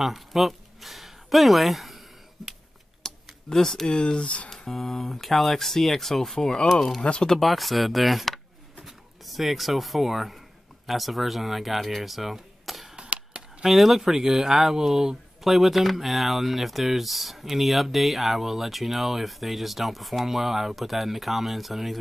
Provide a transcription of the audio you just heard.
Well, but anyway, this is Calex CX04. Oh, that's what the box said there. CX04. That's the version I got here. So, I mean, they look pretty good. I will play with them, and if there's any update, I will let you know. If they just don't perform well, I will put that in the comments underneath.